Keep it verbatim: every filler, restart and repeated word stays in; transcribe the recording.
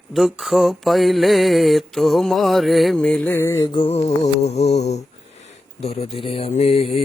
দুঃখ পাইলে তোমারে মিলে গো। দরদিরে আমি।